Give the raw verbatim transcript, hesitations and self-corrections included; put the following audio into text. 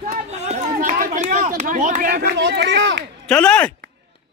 बहुत बढ़िया, बहुत बढ़िया। चलो।